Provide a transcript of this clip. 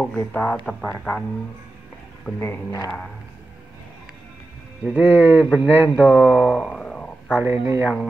Kita tebarkan benihnya. Jadi benih untuk kali ini yang